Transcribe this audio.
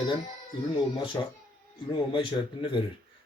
Eden ürün olma işaretini verir.